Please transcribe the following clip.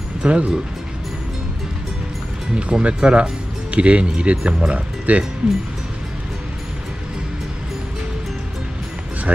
とりあえず2個目からきれいに入れてもらって、